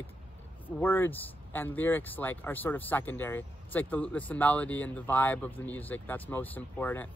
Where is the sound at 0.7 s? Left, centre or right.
Centre.